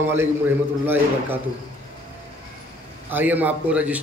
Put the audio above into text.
वालेकुम रहमतुल्लाहि व बरकातुहू। आइए हम आपको रजिस्टर।